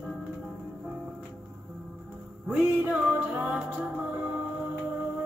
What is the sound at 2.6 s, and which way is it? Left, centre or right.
Music, centre.